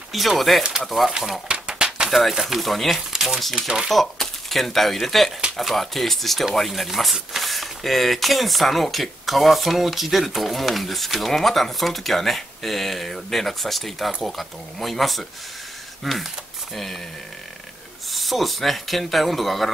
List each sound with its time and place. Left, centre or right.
0.4 s speech: centre
1.5 s a sound: centre
2.0 s speech: centre
3.9 s speech: centre
18.1 s speech: centre